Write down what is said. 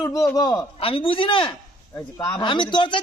উঠবো গো। আমি বুঝি না। এই যে আমি তোর।